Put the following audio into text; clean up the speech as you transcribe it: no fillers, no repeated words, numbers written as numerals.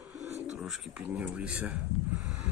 Трошки піднялися.